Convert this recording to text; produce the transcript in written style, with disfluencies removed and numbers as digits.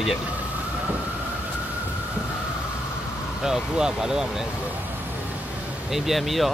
ရက်ပြီ။အဲ့တော့အခုကဘာလုပ်ရမလဲဆိုတော့အိမ်ပြန်ပြီးတော့။